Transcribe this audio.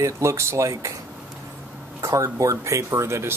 It looks like cardboard paper that is